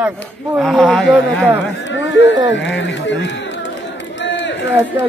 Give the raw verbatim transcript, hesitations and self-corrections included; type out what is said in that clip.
Muy bien, Ay, ay, ay, Jonathan. Muy bien. Bien, hijo, te dije. Gracias.